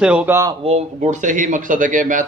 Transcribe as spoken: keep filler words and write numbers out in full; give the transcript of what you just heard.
से होगा वो गुड़ से ही मकसद है कि मैं।